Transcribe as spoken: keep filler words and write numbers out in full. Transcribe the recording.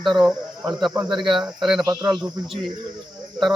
ఉంటారో వాళ్ళు తప్పనిసరిగా సరైన పత్రాలు చూపించి తర్వాత.